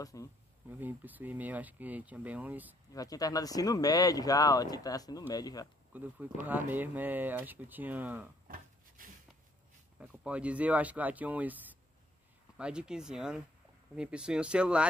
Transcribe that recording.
Assim. Eu vim possuir mesmo, acho que tinha bem uns... Já tinha terminado o ensino médio já, ó. Tinha terminado o ensino médio já. Quando eu fui correr mesmo, acho que eu tinha... Como é que eu posso dizer? Eu acho que eu já tinha uns mais de 15 anos. Eu vim possuir um celular.